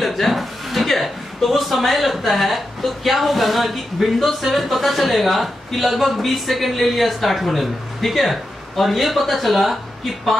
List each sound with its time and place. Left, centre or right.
0.0 s speech: centre